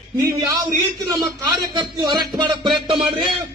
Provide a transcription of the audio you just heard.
ನೀವು ಯಾವ ರೀತಿ ನಮ್ಮ ಕಾರ್ಯಕರ್ತರು ಅರೆಸ್ಟ್ ಮಾಡಕ್ ಪ್ರಯತ್ನ ಮಾಡ್ರಿ.